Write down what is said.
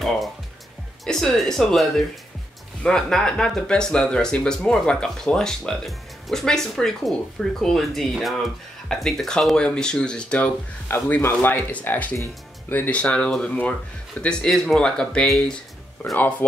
all. It's a leather. Not the best leather I've seen, but it's more of like a plush leather, which makes it pretty cool. Pretty cool indeed. I think the colorway on these shoes is dope. I believe my light is actually letting it shine a little bit more. But this is more like a beige or an off-white.